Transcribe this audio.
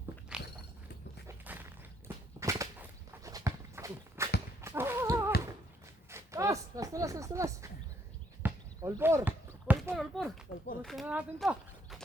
Last! Last, last, last, last. All four. All four, all four. All four. Pusin na natin to.